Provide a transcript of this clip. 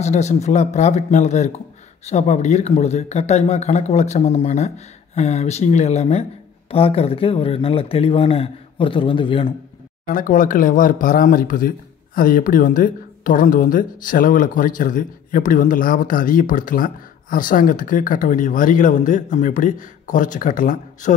Concentration ஃபுல்லாக profit மேலே தான் இருக்கும். ஸோ அப்போ அப்படி இருக்கும் பொழுது கட்டாயமாக கணக்கு வழக்கு சம்மந்தமான விஷயங்கள் எல்லாமே பார்க்குறதுக்கு ஒரு நல்ல தெளிவான ஒருத்தர் வந்து வேணும். கணக்கு வழக்குகள் எவ்வாறு பராமரிப்பது, அதை எப்படி வந்து தொடர்ந்து வந்து செலவுகளை குறைக்கிறது, எப்படி வந்து லாபத்தை அதிகப்படுத்தலாம், அரசாங்கத்துக்கு கட்ட வேண்டிய வரிகளை வந்து நம்ம எப்படி குறைச்சி கட்டலாம். ஸோ.